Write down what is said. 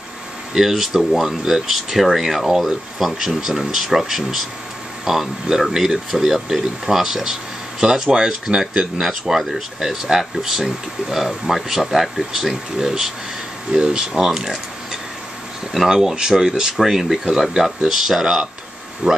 Is the one that's carrying out all the functions and instructions on that are needed for the updating process. So that's why it's connected, and that's why there's ActiveSync, Microsoft ActiveSync is on there. And I won't show you the screen because I've got this set up right.